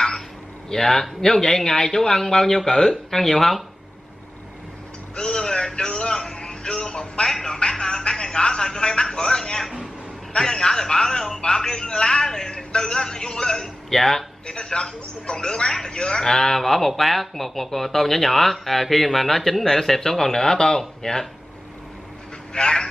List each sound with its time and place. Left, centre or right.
0.7 s a man's voice: centre
5.2 s a man's voice: left
13.8 s speech: centre
14.4 s speech: left
22.5 s a man's voice: left